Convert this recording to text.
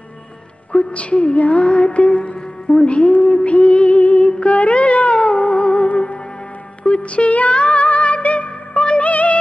कुछ याद उन्हें भी कर लो, कुछ याद उन्हें।